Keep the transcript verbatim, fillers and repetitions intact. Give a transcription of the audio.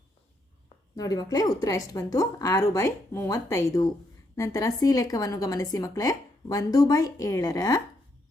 ನೋಡಿ ಮಕ್ಕಳೇ, ಉತ್ತರ ಎಷ್ಟು ಬಂತು? ಆರು ಬೈ ಮೂವತ್ತೈದು. ನಂತರ ಸಿ ಲೆಕ್ಕವನ್ನು ಗಮನಿಸಿ ಮಕ್ಕಳೇ. ಒಂದು ಬೈ ಏಳರ.